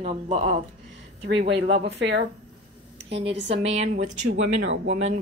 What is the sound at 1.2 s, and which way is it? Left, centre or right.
Speech, right.